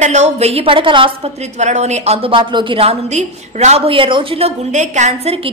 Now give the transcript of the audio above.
లో 1000 పడకల ఆసుపత్రి త్వరలోనే అందుబాటులోకి రానుంది. రాబోయే రోజుల్లో గుండె, క్యాన్సర్,